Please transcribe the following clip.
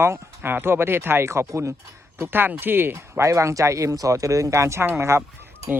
องทั่วประเทศไทยขอบคุณทุกท่านที่ไว้วางใจเอ็มสอเจริญการช่างนะครับนี่